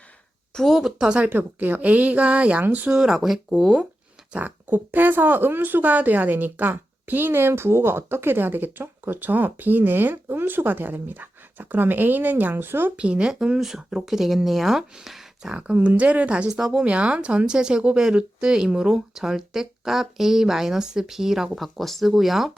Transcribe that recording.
부호부터 살펴볼게요. A가 양수라고 했고, 자, 곱해서 음수가 돼야 되니까 B는 부호가 어떻게 돼야 되겠죠? 그렇죠. B는 음수가 돼야 됩니다. 자, 그러면 A는 양수, B는 음수 이렇게 되겠네요. 자, 그럼 문제를 다시 써보면 전체 제곱의 루트이므로 절대값 a-b라고 바꿔 쓰고요.